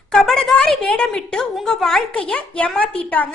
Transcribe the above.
கபடதாரி வேடமிட்டு உங்க வாழ்க்கைய ஏமாத்திட்டாங்க.